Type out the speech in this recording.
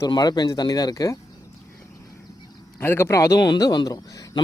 ஒரு மழை பெஞ்ச தண்ணி தான் இருக்குது. அதுக்கப்புறம் அதுவும் வந்து வந்துடும்.